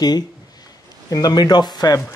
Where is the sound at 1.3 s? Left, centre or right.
Left.